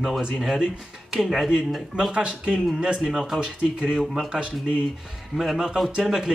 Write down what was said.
الموازين هذه. كاين العديد ما لقاش، كاين الناس اللي ما لقاوش حتى يكريو، ما لقاش اللي ما لقاو حتى الماكلة.